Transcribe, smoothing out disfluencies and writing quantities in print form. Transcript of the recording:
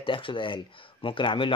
تاكسد أقل. ممكن اعمل له.